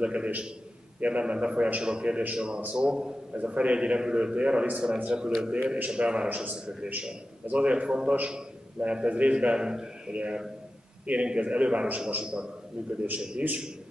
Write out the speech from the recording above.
Közlekedést érdemben befolyásoló kérdésről van szó. Ez a Ferihegyi repülőtér, a Liszt Ferenc repülőtér és a belváros összekötése. Ez azért fontos, mert ez részben ugye érinti az elővárosi vasutak működését is.